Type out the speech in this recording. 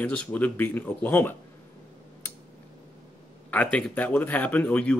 Kansas would have beaten Oklahoma. I think if that would have happened, OU